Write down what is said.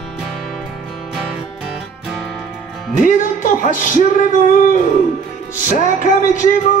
二度と走れぬ坂道も。